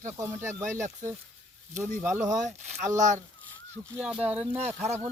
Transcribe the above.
একটা কমেন্ট এক ভাই লাগছে, যদি ভালো হয় আল্লাহর শুক্রিয়া আদায় করেন না, খারাপ।